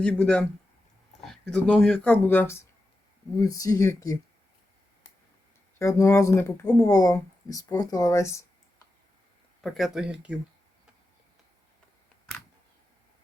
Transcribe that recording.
Тоді буде від одного гірка будуть всі гірки. Я одного разу не попробувала і спортила весь пакет огірків.